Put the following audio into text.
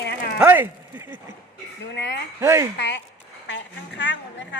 นะคะ เฮ้ย ดูนะ เฮ้ย แปะ แปะข้างๆหมดเลยค่ะ